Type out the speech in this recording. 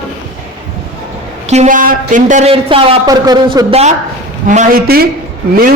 किंवा इंटरनेटचा वापर करून सुद्धा माहिती मिळवू.